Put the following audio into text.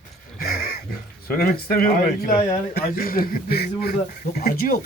Söylemek istemiyorum belki de. İlla yani acıyı döküp de bizi burada. Yok, acı yok.